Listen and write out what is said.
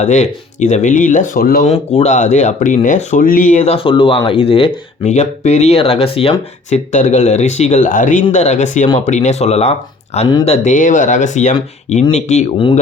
இதை வெளியில் சொல்லவும் கூடாது அப்படின்னு சொல்லியே தான் சொல்லுவாங்க. இது மிகப்பெரிய ரகசியம், சித்தர்கள் ரிஷிகள் அறிந்த ரகசியம் அப்படின்னே சொல்லலாம். அந்த தேவ ரகசியம் இன்னைக்கு.